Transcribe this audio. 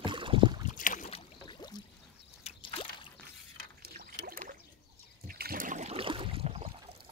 (no speech)